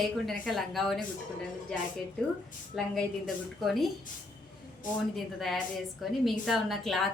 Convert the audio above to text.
లేకుంటే లంగా ఓనే కుట్టుకుంటాను. జాకెట్ లంగా దీంతో కుట్టుకొని ఓని దీంతో తయారు చేసుకొని మిగతా ఉన్న క్లాత్.